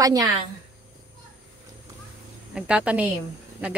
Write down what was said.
Niya. Nagtatanim.